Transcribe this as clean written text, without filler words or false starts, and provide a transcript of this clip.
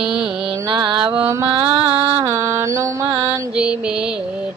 નાવમાં હનુમાનજી બેઠા.